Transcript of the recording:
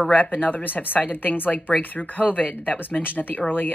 Rep and others have cited things like breakthrough COVID that was mentioned at the early